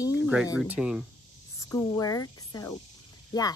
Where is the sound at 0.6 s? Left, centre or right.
Centre.